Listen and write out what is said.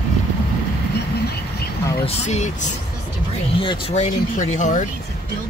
Our seats. In here it's raining pretty hard.